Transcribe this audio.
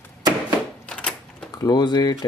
Close it.